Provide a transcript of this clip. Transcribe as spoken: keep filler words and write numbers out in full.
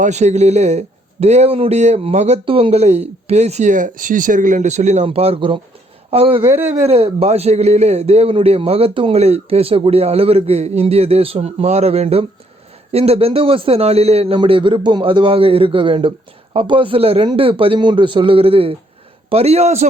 பாஷைகளிலே தேவனுடைய மகத்துவங்களை பேசிய சீஷர்கள் என்று சொல்லி நாம் பார்க்கிறோம். ஆகவே வேறு வேறு பாஷைகளிலே தேவனுடைய மகத்துவங்களை பேசக்கூடிய அளவிற்கு இந்திய தேசம் மாற வேண்டும். இந்த பெந்தகோஸ்தே நாளிலே நம்முடைய விருப்பம் அதுவாக இருக்க வேண்டும். அப்போஸ்தலர் ரெண்டு பதிமூன்று சொல்லுகிறது, பரியாசம்.